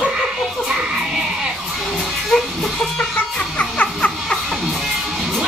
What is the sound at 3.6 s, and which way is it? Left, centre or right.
Music, left.